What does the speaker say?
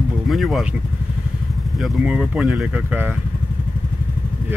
Был, но неважно. Я думаю, вы поняли, какая. И